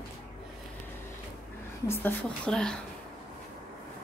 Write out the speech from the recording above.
Мустафо хӯра.